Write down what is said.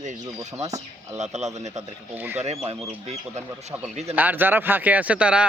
এই যুব সমাজ আল্লাহ তাআলা যেন তাদেরকে কবুল করে, ময় মুরব্বী প্রদান করে সকলকেই যেন। আর যারা ফাঁকে আছে তারা।